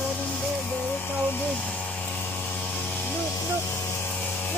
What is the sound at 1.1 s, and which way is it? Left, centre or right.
Speech, left.